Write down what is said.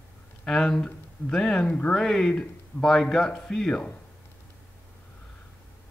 And then grade by gut feel.